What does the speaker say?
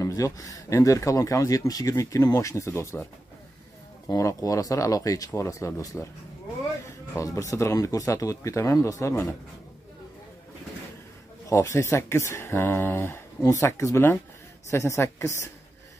Yo'q. NDR kolonkamiz 7022 ni мощности, do'stlar. Qo'ng'iroq qilib yuborasizlar, aloqaga chiqib olasizlar, do'stlar. Hozir bir sidirg'imni ko'rsatib o'tib ketaman, do'stlar, mana. Xo'p, 88 18 bilan 88.